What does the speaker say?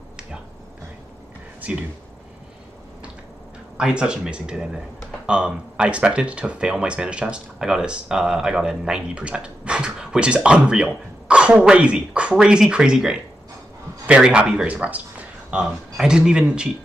Yeah, all right. See you, dude. I had such an amazing day today. I expected to fail my Spanish test. I got a 90%, which is unreal. Crazy, crazy, crazy grade. Very happy, very surprised. I didn't even cheat.